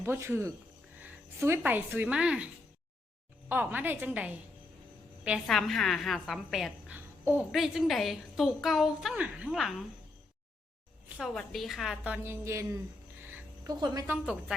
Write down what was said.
บ่ถืก ซุยไปซุยมา ออกมาได้จังใด 835 538 ออกได้จังใด โตเก่าทั้งหน้าทั้งหลัง สวัสดีค่ะ ตอนเย็นๆ ทุกคนไม่ต้องตกใจ